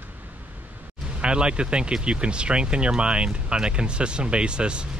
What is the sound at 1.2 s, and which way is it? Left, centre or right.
Speech, right.